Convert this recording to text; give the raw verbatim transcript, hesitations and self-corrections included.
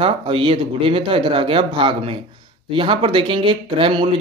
और ये तो गुणे में था, इधर आ गया भाग में। तो यहाँ पर देखेंगे क्रय मूल्य।